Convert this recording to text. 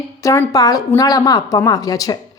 ત્રણ પાળ ઉનાળામાં આપવામાં આવ્યા છે.